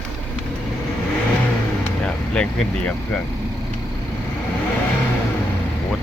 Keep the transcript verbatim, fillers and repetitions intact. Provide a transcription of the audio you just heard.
เนี่ยครับเร่งขึ้นดีครับเครื่อง โอ้